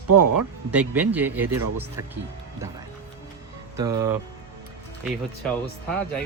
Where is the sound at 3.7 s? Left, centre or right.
Centre.